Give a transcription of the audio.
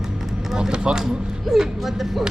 What the fuck mı? What the fuck?